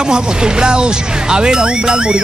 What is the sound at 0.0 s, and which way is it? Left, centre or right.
Speech, right.